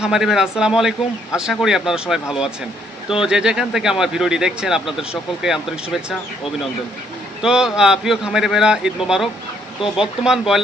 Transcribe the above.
খামারি ভাইরা, আসসালামু আলাইকুম। আশা করি আপনারা সবাই ভালো আছেন। তো যে যেখান থেকে আমার ভিডিওটি দেখছেন আপনাদের সকলকে আন্তরিক শুভেচ্ছা, অভিনন্দন। তো প্রিয় খামারি ভাইরা, ঈদ মোবারক। তো বর্তমান ব্রয়লার